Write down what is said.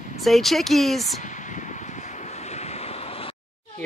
Say chickies.